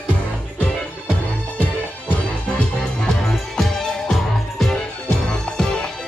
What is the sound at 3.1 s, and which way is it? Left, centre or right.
Music, centre.